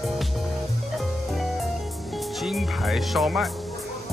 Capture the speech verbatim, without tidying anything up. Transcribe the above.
金牌烧麦。